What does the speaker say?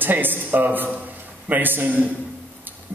Taste of Mason.